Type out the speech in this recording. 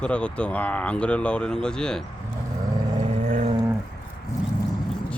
그러고 또 안 그럴라고 그러는 거지?